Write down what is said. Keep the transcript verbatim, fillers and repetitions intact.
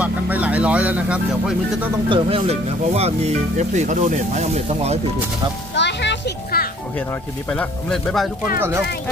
กันไปหลายร้อยแล้วนะครับ เดี๋ยวพ่อเอ็มจะต้องต้องเติมให้ออมเล็ตนะ เพราะว่ามี FC เขา donate มาให้ออมเล็ตตั้งร้อยสี่สิบนะครับ ร้อยห้าสิบค่ะ โอเคสำหรับคลิปนี้ไปแล้วออมเล็ตบ๊ายบายทุกคนก่อนเร็ว